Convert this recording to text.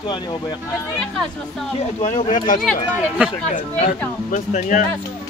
توانێ ئەو بە یەک قاچ؟ کێ ئەتوانێ ئەو بە یەک قاچ بکات؟ بەس تەنیا.